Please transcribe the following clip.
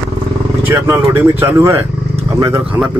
पीछे अपना लोडिंग भी चालू है, अपना इधर खाना पीना।